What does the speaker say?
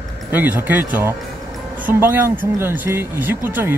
여기 적혀있죠. 순방향 충전 시 29.2